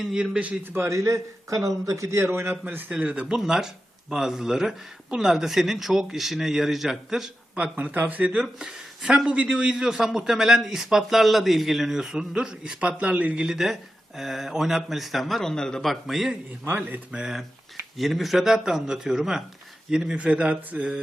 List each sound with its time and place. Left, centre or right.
0.0 s a man's voice: centre
0.6 s speech: right
0.9 s a man's voice: right
2.6 s a man's voice: centre
7.6 s speech: right
8.5 s a man's voice: centre
16.7 s a man's voice: centre